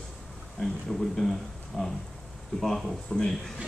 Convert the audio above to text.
And it would have been a debacle for me.